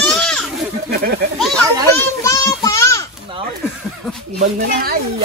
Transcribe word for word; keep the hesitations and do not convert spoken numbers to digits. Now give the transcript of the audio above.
Bình thì nó hái gì.